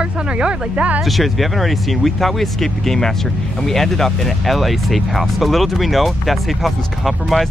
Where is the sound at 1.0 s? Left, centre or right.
Centre.